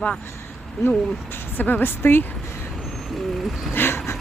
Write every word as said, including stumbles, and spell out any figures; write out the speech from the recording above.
Ну, себе вести. М,